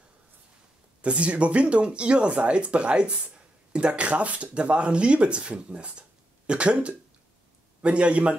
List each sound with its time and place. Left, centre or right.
1.0 s speech: right